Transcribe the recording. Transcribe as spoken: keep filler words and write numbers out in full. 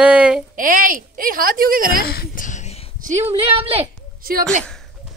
ए ए हाथ यूं के करे। शिवम ले, अब ले शिव, अब ले।